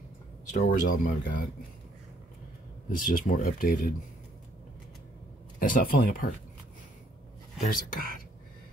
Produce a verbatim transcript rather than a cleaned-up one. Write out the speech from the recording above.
Star Wars album I've got. This is just more updated. And it's not falling apart. There's a god.